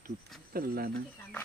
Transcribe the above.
Tut telan.